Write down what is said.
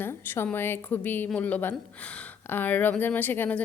সময় খুবই মূল্যবান। আর রমজান মাসে কেন।